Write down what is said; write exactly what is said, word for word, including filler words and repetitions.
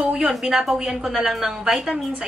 So, yun, binabawian ko na lang ng vitamins.